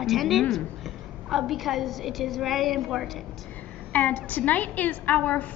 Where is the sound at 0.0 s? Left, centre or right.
Centre.